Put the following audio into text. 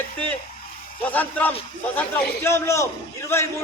వ్యక్తి స్వతంత్ర ఉద్యమంలో 23.